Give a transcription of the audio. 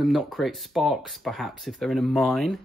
Not create sparks, perhaps, if they're in a mine.